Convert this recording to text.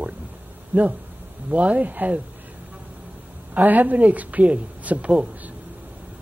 No. Why have I have an experience, suppose.